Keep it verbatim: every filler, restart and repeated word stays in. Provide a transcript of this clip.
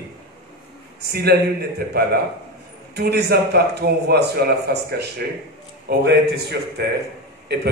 Si la Lune n'était pas là, tous les impacts qu'on voit sur la face cachée auraient été sur Terre. Et